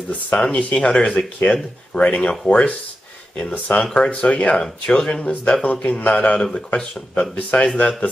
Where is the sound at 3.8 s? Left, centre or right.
Centre.